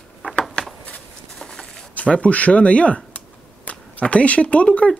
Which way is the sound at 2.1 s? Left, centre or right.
Left.